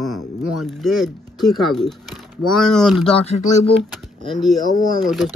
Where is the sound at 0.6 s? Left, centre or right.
Centre.